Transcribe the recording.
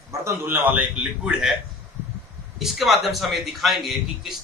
बर्तन धुलने वाला एक लिक्विड है। इसके माध्यम से हम ये दिखाएंगे कि किस